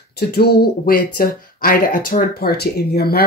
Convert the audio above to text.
To do with either a third party in your marriage.